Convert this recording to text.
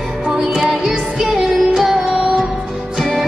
Oh yeah, your skin and bones.